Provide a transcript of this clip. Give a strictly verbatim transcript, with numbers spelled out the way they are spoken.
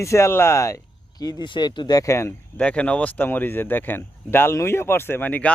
দিছে আল্লাহ, কি দিছে একটু দেখেন, দেখেন অবস্থা মরিচে, দেখেন ডাল নুইয়ে পড়ছে, মানে।